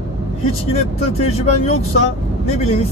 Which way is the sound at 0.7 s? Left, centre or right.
Left.